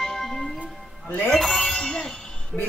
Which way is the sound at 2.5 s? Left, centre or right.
Centre.